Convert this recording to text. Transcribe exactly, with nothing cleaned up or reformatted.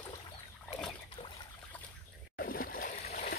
(no speech)